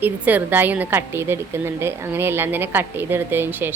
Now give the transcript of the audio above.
ഇത് ചെറുതായി ഒന്ന് കട്ട് ചെയ്തെടുക്കുന്നുണ്ട്. അങ്ങനെ എല്ലാം തന്നെ കട്ട് ചെയ്തെടുത്തതിന് ശേഷം.